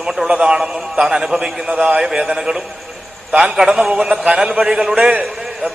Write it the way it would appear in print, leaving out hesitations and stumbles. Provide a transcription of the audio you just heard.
ബുദ്ധിമുട്ടുള്ളതാണെന്നും താൻ അനുഭവിക്കുന്നതായ വേദനകളും താൻ കടന്നു പോകുന്ന കനൽ വഴികളുടെ